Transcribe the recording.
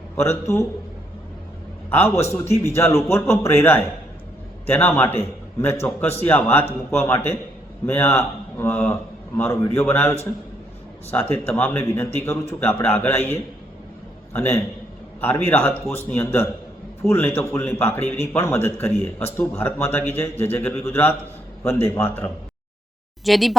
પરંતુ આ વસ્તુથી બીજા લોકો પણ પ્રેરાય તેના માટે મેં ચોક્કસથી આ વાત મૂકવા માટે મેં આ મારો વિડીયો બનાવ્યો છે. સાથે તમામને વિનંતી કરું છું કે આપણે આગળ આવીએ અને આર્મી રાહત કોષની અંદર ફૂલ નહીં તો ફૂલની પાંખડીની પણ મદદ કરીએ. અસ્તુ, ભારત માતા કી જય, જય જય ગરવી ગુજરાત, વંદે માતરમ. જયદીપ.